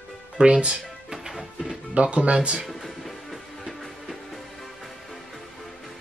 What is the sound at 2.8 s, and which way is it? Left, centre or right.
Music, centre.